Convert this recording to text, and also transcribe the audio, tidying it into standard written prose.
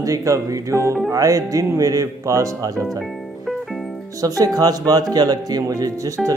का वीडियो आए दिन मेरे पास आ जाता है। सबसे खास बात क्या लगती है मुझे, जिस तरह।